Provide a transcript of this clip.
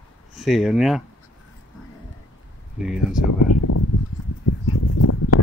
See on jah. Nüüd on super.